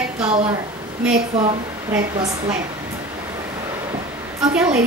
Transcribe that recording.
Color made from red rose plant. Okay, ladies.